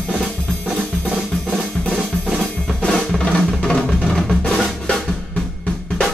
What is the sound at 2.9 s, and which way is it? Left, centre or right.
Drum, centre.